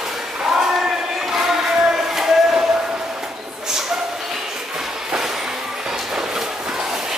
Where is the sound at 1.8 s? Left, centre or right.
Centre.